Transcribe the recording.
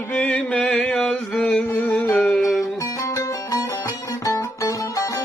Kalbime yazdım.